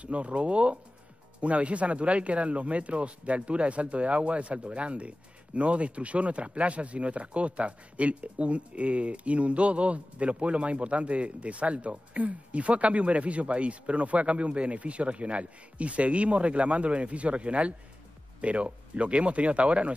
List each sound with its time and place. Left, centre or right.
0.0 s speech: right